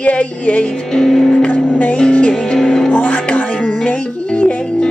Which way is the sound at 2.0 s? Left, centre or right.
Left.